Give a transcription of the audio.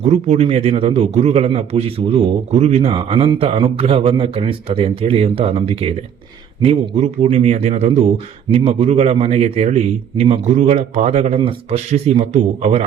ಗುರುಪೂರ್ಣಿಮೆಯ ದಿನದಂದು ಗುರುಗಳನ್ನು ಪೂಜಿಸುವುದು ಗುರುವಿನ ಅನಂತ ಅನುಗ್ರಹವನ್ನು ಕರುಣಿಸುತ್ತದೆ ಅಂತೇಳಿ ಅಂತ ನಂಬಿಕೆ ಇದೆ. ನೀವು ಗುರುಪೂರ್ಣಿಮೆಯ ದಿನದಂದು ನಿಮ್ಮ ಗುರುಗಳ ಮನೆಗೆ ತೆರಳಿ ನಿಮ್ಮ ಗುರುಗಳ ಪಾದಗಳನ್ನು ಸ್ಪರ್ಶಿಸಿ ಮತ್ತು ಅವರ